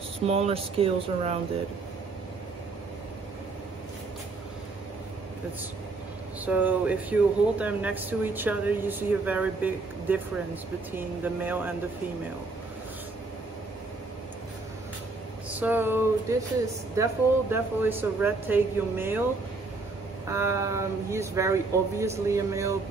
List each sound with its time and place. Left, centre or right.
0.3 s speech: centre
6.4 s speech: centre
15.5 s speech: centre
20.2 s speech: centre